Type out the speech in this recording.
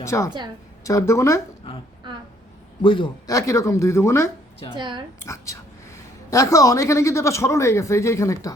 4। 4। 4 দুগুণে 8। 8। বুঝলো? একই রকম 2 দুগুণে 4। 4। আচ্ছা, এখন এখানে কিন্তু এটা সরল হয়ে গেছে, এই যে এখানে একটা।